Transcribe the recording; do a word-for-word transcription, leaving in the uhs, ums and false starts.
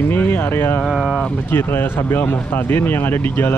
Ini area Masjid Raya Sabilal Muhtadin yang ada di Jalan.